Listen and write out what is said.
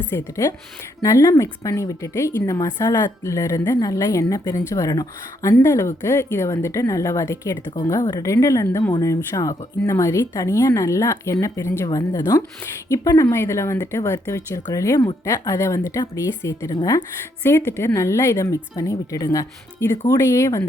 சேர்த்துட்டு நல்லா மிக்ஸ் பண்ணி விட்டுட்டு இந்த மசாலாவிலேருந்து நல்லா எண்ணெய் பிரிஞ்சு வரணும். அந்த அளவுக்கு இதை வந்துட்டு நல்லா வதக்கி எடுத்துக்கோங்க. ஒரு 2லேருந்து 3 நிமிஷம் ஆகும். இந்த மாதிரி தனியாக நல்லா எண்ணெய் பிரிஞ்சு வந்ததும் இப்போ நம்ம இதில் வந்துட்டு வறுத்து வச்சுருக்கிறோம் இல்லையா முட்டை, அதை வந்துட்டு அப்படியே சேர்த்துடுங்க. சேர்த்துட்டு நல்லா இதை மிக்ஸ் பண்ணி விட்டுடுங்க. இது கூடயே வந்து.